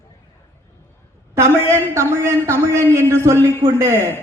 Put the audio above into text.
தமிழன் தமிழன் தமிழன் என்று சொல்லிக்கொண்டு.